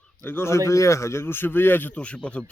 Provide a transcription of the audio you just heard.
Najgorzej wyjechać. Jak już się wyjedzie, to już się potem.